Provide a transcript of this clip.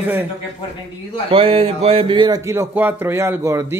Siento que puerta individual. Pueden vivir aquí los cuatro ya, el gordito.